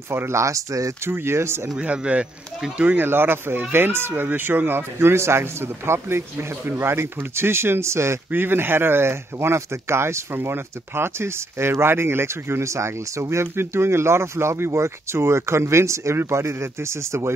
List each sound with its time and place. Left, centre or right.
0.1 s speech: right
0.4 s speech: right
1.0 s speech: right
1.8 s speech: right
2.8 s speech: right
8.3 s speech: right